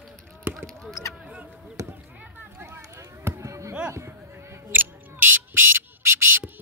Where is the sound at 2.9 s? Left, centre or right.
Right.